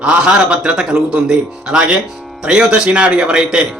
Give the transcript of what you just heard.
ఆహార భద్రత కలుగుతుంది. అలాగే త్రయోదశి నాడు ఎవరైతే